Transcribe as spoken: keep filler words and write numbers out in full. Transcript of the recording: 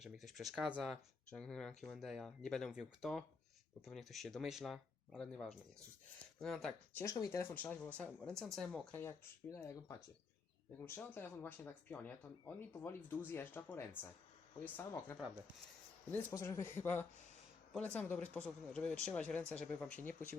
Że mi ktoś przeszkadza, że nagrywam Q and A. Nie będę mówił kto, bo pewnie ktoś się domyśla, ale nieważne, Jezus. Powiem wam tak, ciężko mi telefon trzymać, bo ręce mam całe mokre, jak chwilę, jak patrzcie. Jakbym trzymał telefon właśnie tak w pionie, to on mi powoli w dół zjeżdża po ręce. Bo jest cały mokry, naprawdę. Jedyny sposób, żeby chyba... Polecam dobry sposób, żeby trzymać ręce, żeby wam się nie pociły.